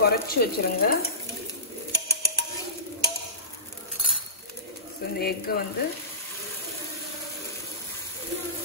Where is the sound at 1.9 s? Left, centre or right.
Centre.